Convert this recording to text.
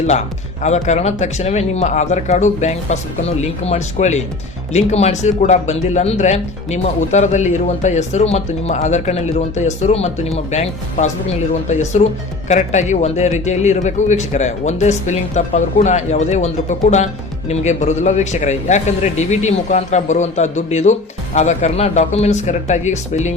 ಆದ ಕಾರಣ ತಕ್ಷಣವೇ ನಿಮ್ಮ Aadhaar card, bank ಪಾಸ್ಬುಕ್ಕನ್ನು link ಮಾಡಿಸಿಕೊಳ್ಳಿ. Link ಮಾಡಿಸಿದ್ರು ಕೂಡ ಬಂದಿಲ್ಲ ಅಂದರೆ ನಿಮ್ಮ ಉತ್ತಾರದಲ್ಲಿ ಇರುವಂಥ ಹೆಸರು ಮತ್ತು ನಿಮ್ಮ ಆಧಾರ್ ಕಾರ್ಡ್ನಲ್ಲಿರುವಂಥ ಹೆಸರು ಮತ್ತು ನಿಮ್ಮ ಬ್ಯಾಂಕ್ ಪಾಸ್ಬುಕ್ನಲ್ಲಿರುವಂಥ ಹೆಸರು ಕರೆಕ್ಟಾಗಿ ಒಂದೇ ರೀತಿಯಲ್ಲಿ ಇರಬೇಕು ವೀಕ್ಷಕರೇ. ಒಂದೇ ಸ್ಪೆಲ್ಲಿಂಗ್ ತಪ್ಪಾದರೂ ಕೂಡ ಯಾವುದೇ 1 ರೂಪಾಯಿ ಕೂಡ ನಿಮಗೆ ಬರುವುದಿಲ್ಲ ವೀಕ್ಷಕರೇ. ಯಾಕಂದರೆ DBT ಮುಖಾಂತರ ಬರುವಂಥ ದುಡ್ಡು ಇದು. ಆದ ಕಾರಣ ಡಾಕ್ಯುಮೆಂಟ್ಸ್ ಕರೆಕ್ಟಾಗಿ ಸ್ಪೆಲ್ಲಿಂಗ್.